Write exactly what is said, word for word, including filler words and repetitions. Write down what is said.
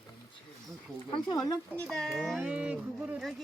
당신 얼른 팝니다. 네, 그거를. 여기.